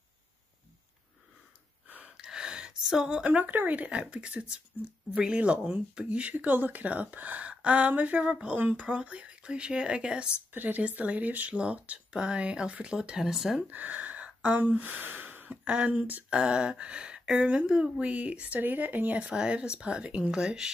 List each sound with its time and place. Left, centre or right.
2.0 s gasp: centre
3.3 s speech: right
6.3 s speech: right
8.5 s speech: right
8.8 s speech: right
10.5 s speech: right; by 13.6 s centre
13.6 s speech: right
18.6 s speech: right
19.2 s speech: centre